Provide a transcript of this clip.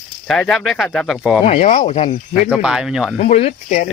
ใช่จับได้ค่ะจับตะปอม ห่วยอย่าเว้าฉัน ตัวปลายมันหย่อน มันบ่อึดแต่